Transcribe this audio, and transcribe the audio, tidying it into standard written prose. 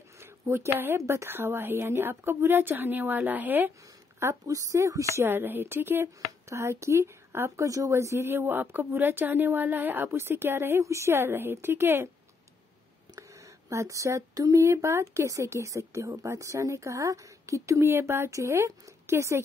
वो क्या है? बदख्वाह है, यानी आपका बुरा चाहने वाला है, आप उससे होशियार रहे, ठीक है। कहा कि आपका जो वजीर है वो आपका बुरा चाहने वाला है, आप उससे क्या रहे? होशियार रहे, ठीक है। बादशाह, तुम ये बात कैसे कह सकते हो? बादशाह ने कहा कि तुम ये बात जो है कैसे